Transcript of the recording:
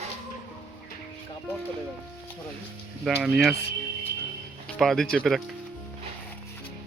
দাঁড়া, নিয়ে আসছি। পা দিয়ে চেপে রাখ।